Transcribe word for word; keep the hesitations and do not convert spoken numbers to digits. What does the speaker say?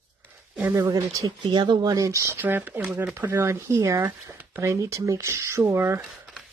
And then we're gonna take the other one inch strip and we're gonna put it on here, but I need to make sure.